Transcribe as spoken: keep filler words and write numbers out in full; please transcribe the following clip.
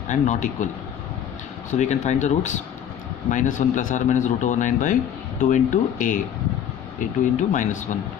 And not equal. So we can find the roots: minus one plus or minus root over nine by two into a, a two into minus one.